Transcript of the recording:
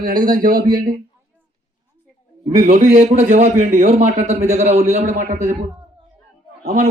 అడిగిదానికి జవాబు ఇవ్వండి. మీరు లొల్లి చేయకుండా జవాబు ఇవ్వండి. ఎవరు మాట్లాడతారు మీ దగ్గర? నిలబడి మాట్లాడతారు చెప్పు. అమ్మ.